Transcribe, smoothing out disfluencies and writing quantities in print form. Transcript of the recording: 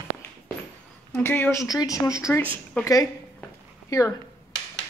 Okay, you want some treats? You want some treats? Okay. Here.